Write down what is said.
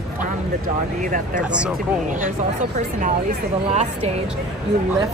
Become the doggy that they're going to be. There's also personality. So the last stage, you lift.